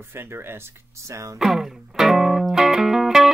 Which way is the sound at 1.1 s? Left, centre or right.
Right.